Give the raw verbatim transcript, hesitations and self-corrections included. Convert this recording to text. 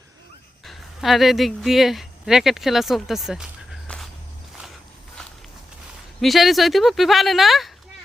আর এদিক দিয়ে র্যাকেট খেলা চলতেছে। মিশারি চৈতি পুপ্পি পারে না।